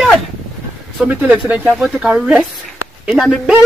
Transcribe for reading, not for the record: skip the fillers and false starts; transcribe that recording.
So mi tell dem seh dem can go tek a rest inna mi belly.